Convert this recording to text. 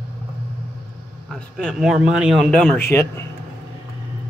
I spent more money on dumber shit.